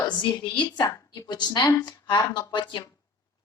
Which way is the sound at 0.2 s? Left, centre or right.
Left.